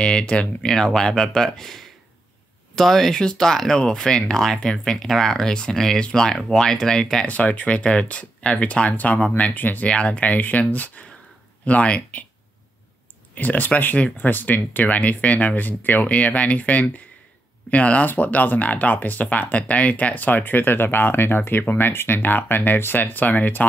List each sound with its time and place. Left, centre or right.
0.0 s speech: centre
7.2 s speech: left
13.3 s speech: left